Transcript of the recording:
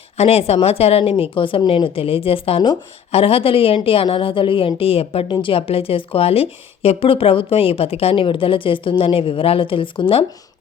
అనే సమాచారాన్ని మీకోసం నేను తెలియజేస్తాను. అర్హతలు ఏంటి, అనర్హతలు ఏంటి, ఎప్పటి నుంచి అప్లై చేసుకోవాలి, ఎప్పుడు ప్రభుత్వం ఈ పథకాన్ని విడుదల చేస్తుందనే వివరాలు తెలుసుకుందాం.